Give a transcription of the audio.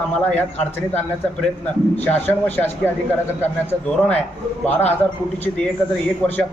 आम्हाला यात अडचणीत आणण्याचा प्रयत्न शासन व शासकीय अधिकाऱ्याचा करण्याचं धोरण आहे. 12,000 कोटीचे देयक जर एक वर्षा.